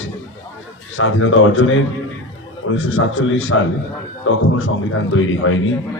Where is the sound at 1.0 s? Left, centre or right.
Left.